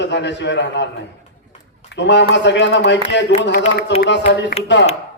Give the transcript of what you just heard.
झाल्याशिवाय राहणार नाही. तुम्हा आम्हा सगळ्यांना माहिती आहे, 2014 साली सुद्धा.